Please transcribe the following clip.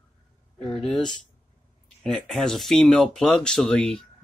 There it is. And it has a female plug, so the